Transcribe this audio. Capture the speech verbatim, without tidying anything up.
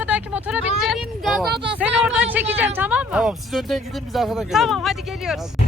Arkadaki motora bineceğim. Abim gaza basar. Seni oradan çekeceğim, tamam mı? Tamam, siz önden gidin, biz arkadan gelelim. Tamam, hadi geliyoruz.